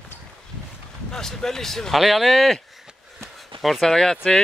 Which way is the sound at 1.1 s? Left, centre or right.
Centre.